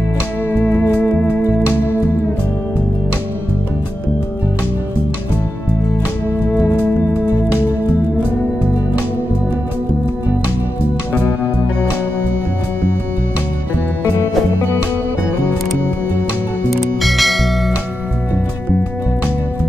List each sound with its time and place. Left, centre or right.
0.7 s music: left
16.7 s music: centre